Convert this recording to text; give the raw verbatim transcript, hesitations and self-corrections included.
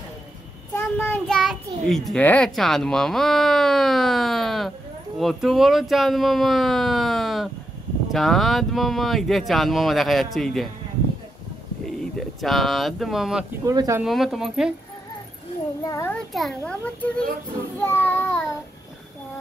এই দেখ চাঁদ মামা, কত বড় চাঁদ মামা, চাঁদ মামা, এই দেখ চাঁদ মামা দেখা যাচ্ছে, এই দেখ, এই দেখ চাঁদ মামা। কি করবে চাঁদ মামা তোমাকে?